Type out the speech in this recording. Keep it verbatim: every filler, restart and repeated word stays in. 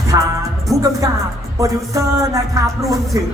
ทางผู้กำกับโปรดิวเซอร์นะครับ รวมถึง